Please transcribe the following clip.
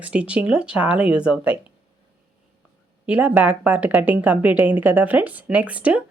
స్టిచ్చింగ్లో చాలా యూజ్ అవుతాయి. ఇలా back part cutting complete అయింది కదా ఫ్రెండ్స్. నెక్స్ట్